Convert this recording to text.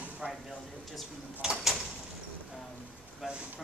Could probably build it just from the park. But from